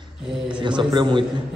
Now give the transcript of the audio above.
Você já sofreu muito, né?